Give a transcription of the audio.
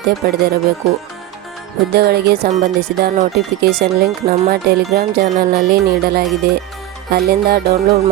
ಪಡೆದಿರಬೇಕು. ಹುದ್ದೆಗಳಿಗೆ ಸಂಬಂಧಿಸಿದ notification link ನಮ್ಮ ಟೆಲಿಗ್ರಾಮ್ ಚಾನಲ್ನಲ್ಲಿ ನೀಡಲಾಗಿದೆ. ಅಲ್ಲಿಂದ ಡೌನ್ಲೋಡ್.